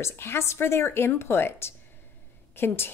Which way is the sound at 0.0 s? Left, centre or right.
Left.